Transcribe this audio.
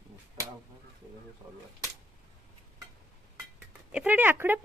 ଏଥର ଟିକେ ଆଖୁଟା।